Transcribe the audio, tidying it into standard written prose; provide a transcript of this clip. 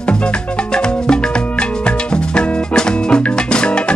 (no speech)